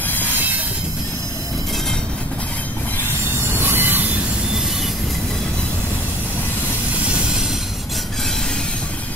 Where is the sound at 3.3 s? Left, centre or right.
Right.